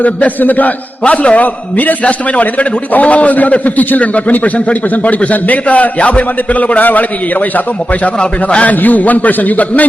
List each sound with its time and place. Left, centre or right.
0.0 s a man's voice: left
1.0 s a man's voice: left
8.2 s a man's voice: left
8.6 s a man's voice: left